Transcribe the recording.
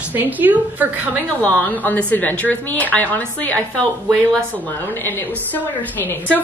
Thank you for coming along on this adventure with me. I felt way less alone and it was so entertaining. So